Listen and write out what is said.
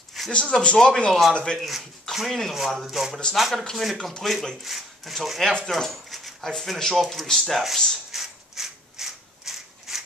This is absorbing a lot of it and cleaning a lot of the dough, but it's not going to clean it completely until after I finish all three steps.